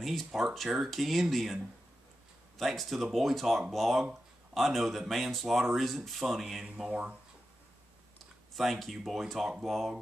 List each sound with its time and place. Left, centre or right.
0.0 s speech: centre
6.9 s speech: right
8.5 s speech: centre